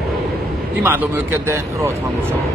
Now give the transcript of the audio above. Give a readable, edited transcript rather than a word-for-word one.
Imádom őket, de rohadt hangosak.